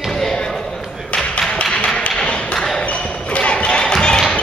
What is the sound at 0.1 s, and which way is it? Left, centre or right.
Basketball bounce, centre.